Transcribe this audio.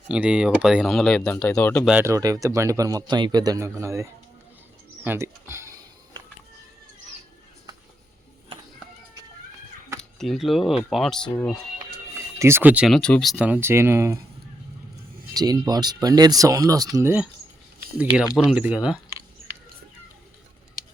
ఇది ఒక 1500 అయిద్దంట. ఇది ఒకటి బ్యాటరీ ఒకటి అయిపోతే బండి పని మొత్తం అయిపోద్దండి ఇంకా నాది. అది దీంట్లో పార్ట్స్ తీసుకొచ్చాను, చూపిస్తాను. చైన్ పార్ట్స్ బండి అయితే సౌండ్ వస్తుంది. ఇది రబ్బర్ ఉంటుంది కదా.